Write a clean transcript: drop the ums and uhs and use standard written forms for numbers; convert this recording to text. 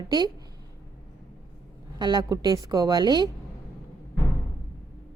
అలా కుట్టేసుకోవాలి.